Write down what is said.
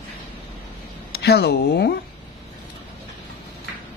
Hello?